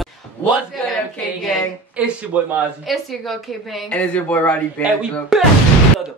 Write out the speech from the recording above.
What's good, MK Gang? It's your boy Mozzie. It's your girl K Bang. And it's your boy Roddy Bands. And we back with another